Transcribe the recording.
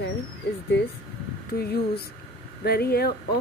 Is this to use very